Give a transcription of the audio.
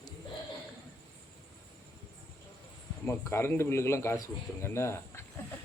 அம்மா, கரண்ட் பில்லுக்கெல்லாம் காசு கொடுத்துருங்க என்ன.